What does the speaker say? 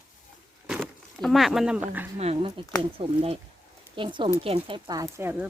เอาหมากมันนำบ่ เออ หมากมันก็แกงส้มได้ แกงส้ม แกงใส่ปลาแซ่บเด้อ